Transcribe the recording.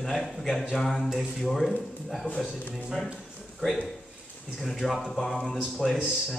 Tonight we've got John DeFiore. I hope I said your name right. Great. He's going to drop the bomb on this place.